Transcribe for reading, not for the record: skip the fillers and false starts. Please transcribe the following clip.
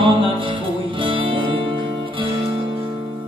Pokonam twój lęk.